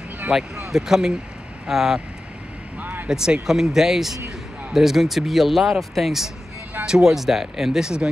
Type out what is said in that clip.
Like the coming, let's say coming days, there's going to be a lot of things towards that. And this is going